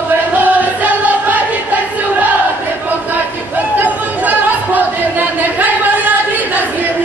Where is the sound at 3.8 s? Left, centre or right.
Right.